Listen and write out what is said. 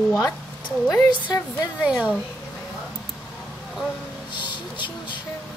What? Where's her video? She changed her.